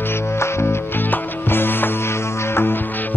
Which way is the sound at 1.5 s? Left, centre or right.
Left.